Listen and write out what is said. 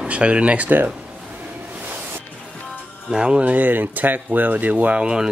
Show you the next step. Now I went ahead and tack welded where I wanted